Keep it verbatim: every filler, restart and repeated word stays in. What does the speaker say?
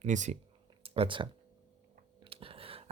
নিছি। আচ্ছা।